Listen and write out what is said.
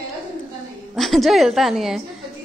जो हिलता नहीं है।